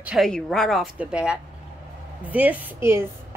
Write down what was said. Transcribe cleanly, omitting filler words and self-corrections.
Tell you right off the bat, this is